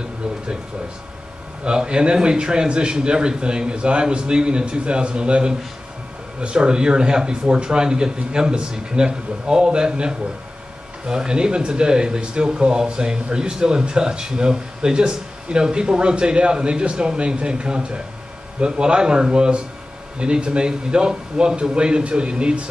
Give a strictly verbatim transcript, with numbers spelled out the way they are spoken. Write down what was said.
Didn't really take place. Uh, and then we transitioned everything. As I was leaving in two thousand eleven, I started a year and a half before trying to get the embassy connected with all that network. Uh, and even today, they still call saying, are you still in touch? You know, they just, you know, people rotate out and they just don't maintain contact. But what I learned was you need to make, you don't want to wait until you need something.